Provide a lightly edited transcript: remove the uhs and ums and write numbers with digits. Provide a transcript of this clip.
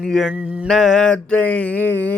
எண்ணத்தை.